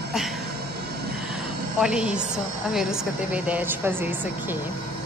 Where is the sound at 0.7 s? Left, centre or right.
Right.